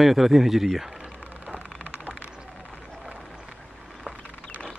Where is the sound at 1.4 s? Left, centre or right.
Right.